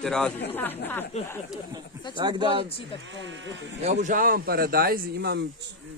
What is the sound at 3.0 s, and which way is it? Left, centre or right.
Speech, right.